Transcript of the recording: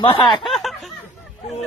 มาก ดู